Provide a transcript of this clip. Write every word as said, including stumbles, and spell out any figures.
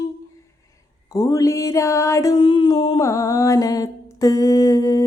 കുളിരാടുന്നു മാനത്ത്.